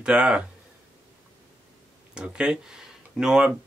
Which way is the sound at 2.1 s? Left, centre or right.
Centre.